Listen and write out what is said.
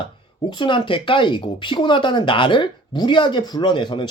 옥순한테 까이고 피곤하다는 나를 무리하게 불러내서는.